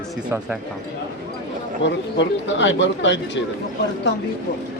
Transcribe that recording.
650. Barut da aynı şeyde. Baruttan büyük bu.